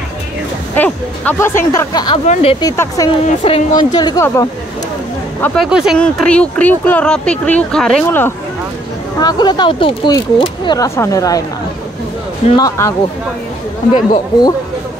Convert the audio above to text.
Apa sing apa ndek TikTok sing sering muncul iku apa? Apa iku sing kriuk-kriuk lho, roti kriuk garing lho. Aku lho tau tuku iku, ya rasane ra enak. Nok aku. Ambek mbokku.